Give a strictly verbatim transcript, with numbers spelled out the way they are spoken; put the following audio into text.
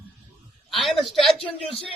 ఆయన స్టాచ్యూని చూసి.